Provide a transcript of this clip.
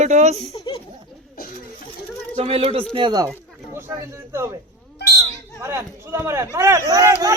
লুটুস, তুমি লুটুস নিয়ে যাও। পুরস্কার কিন্তু দিতে হবে। মারেন, সুদা মারেন, মারেন, মারেন।